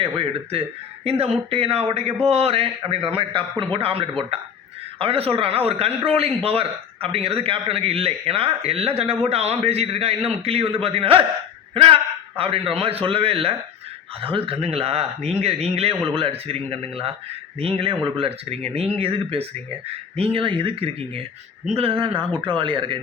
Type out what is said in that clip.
போய் எடுத்து இந்த முட்டையை நான் உடைக்க போகிறேன் அப்படின்ற மாதிரி டப்புன்னு போட்டு ஆம்லெட் போட்டான். அவன் என்ன சொல்கிறான்னா, ஒரு கண்ட்ரோலிங் பவர் அப்படிங்கிறது கேப்டனுக்கு இல்லை. ஏன்னா எல்லாம் சண்டை போட்டு அவன் பேசிகிட்டு இருக்கான். இன்னும் கிளி வந்து பார்த்தீங்கன்னா "ஏய், என்ன அப்படின்ற மாதிரி சொல்லவே இல்லை. அதாவது கண்ணுங்களா, நீங்களே உங்களுக்குள்ளே அடிச்சுக்கிறீங்க. கண்ணுங்களா, நீங்களே உங்களுக்குள்ளே அடிச்சுக்கிறீங்க. நீங்கள் எதுக்கு பேசுகிறீங்க? நீங்களாம் எதுக்கு இருக்கீங்க? உங்களை தான் நான் குற்றவாளியாக இருக்கேன்.